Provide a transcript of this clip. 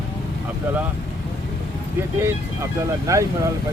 आपल्याला तेथेच आपल्याला न्याय मिळाला पाहिजे.